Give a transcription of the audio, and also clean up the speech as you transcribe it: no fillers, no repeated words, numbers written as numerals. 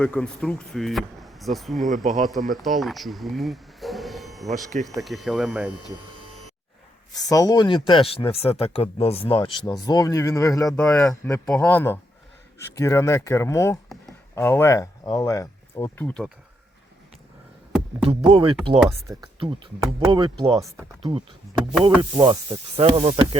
Конструкцію і засунули багато металу, чугуну, важких таких елементів. В салоні теж не все так однозначно. Зовні він виглядає непогано, шкіряне кермо, але отут от дубовий пластик, тут дубовий пластик, тут дубовий пластик. Все воно таке.